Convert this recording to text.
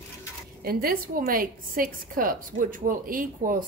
And this will make 6 cups, which will equal